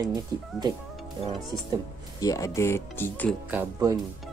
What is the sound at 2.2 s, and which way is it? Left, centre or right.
Speech, centre.